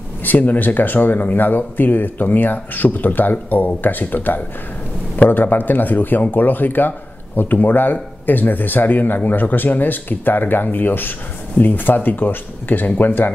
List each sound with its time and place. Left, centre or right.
0.2 s speech: left